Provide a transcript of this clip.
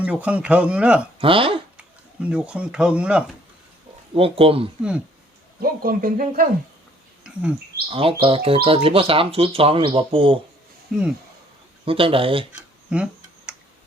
อยู่ข้างเทิงแล้ว ฮะ มันอยู่ข้างเทิงแล้ว วงกลม อืม วงกลมเป็นครึ่ง เอาก็สิบ่302นี่บ่ปู่ อืม มันจังได อืม